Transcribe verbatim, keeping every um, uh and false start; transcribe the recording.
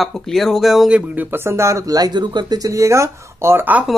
आपको क्लियर हो गए होंगे। वीडियो पसंद आ रहा हो तो लाइक जरूर करते चलिएगा और आप।